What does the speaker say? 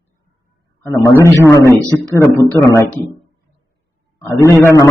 அந்த மகரிஷி உணர்வை சித்திர புத்திரனாக்கி அதிலே தான்.